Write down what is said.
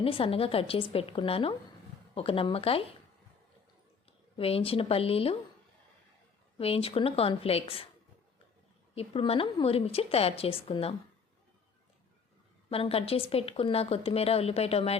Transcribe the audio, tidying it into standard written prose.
సన్నగా కట్ చేసి పెట్టుకున్నాను. ఒక నిమ్మకాయ, వేయించిన పల్లీలు, వేయించుకున్న కార్న్ఫ్లేక్స్. ఇప్పుడు మనం మురి మిక్చర్ తయారు చేసుకుందాం. మనం కట్ చేసి పెట్టుకున్న కొత్తిమీర, ఉల్లిపాయ, టొమాటో.